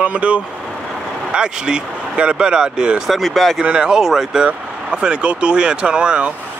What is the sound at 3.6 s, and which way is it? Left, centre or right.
Speech, centre.